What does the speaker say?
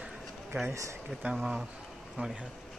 Guys, kita mau melihat.